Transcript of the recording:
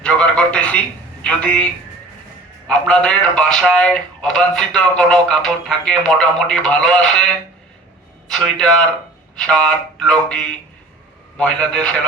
জোগাড় করতেছি। যদি আপনাদের বাসায় অবাঞ্ছিত কোনো কাপড় থাকে, মোটামুটি ভালো আছে, সোয়েটার, শার্ট, লুঙ্গি, মহিলাদের।